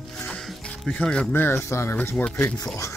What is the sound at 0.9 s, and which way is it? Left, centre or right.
Speech, left.